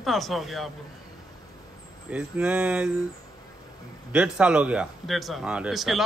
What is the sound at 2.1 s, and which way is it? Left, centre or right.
Speech, centre.